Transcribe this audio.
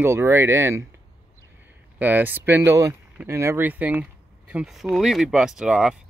Right in. The spindle and everything completely busted off.